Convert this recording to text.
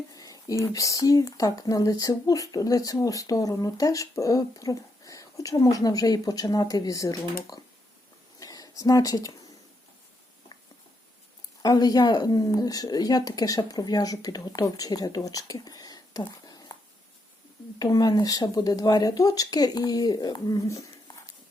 І всі так на лицеву сторону теж, хоча можна вже і починати візерунок. Значить, але я таке ще пров'яжу підготовчі рядочки. Так, то в мене ще буде два рядочки і.